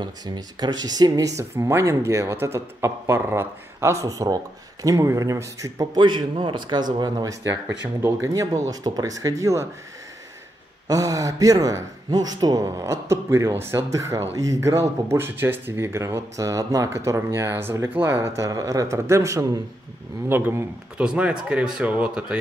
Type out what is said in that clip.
7 месяцев. Короче, 7 месяцев в майнинге вот этот аппарат Asus ROG. К нему мы вернемся чуть попозже, но рассказываю о новостях, почему долго не было, что происходило. Первое, ну что, оттопыривался, отдыхал и играл по большей части в игры. Вот одна, которая меня завлекла, это Red Redemption. Много кто знает, скорее всего, вот эта.